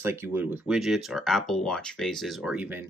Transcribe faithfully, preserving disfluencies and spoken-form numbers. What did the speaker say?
Like you would with widgets or Apple Watch faces or even